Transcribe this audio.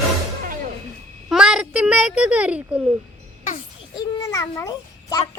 മരത്തിന്മേക്ക് കയറിയിരിക്കുന്നു. ഇന്ന് നമ്മൾ ചക്ക.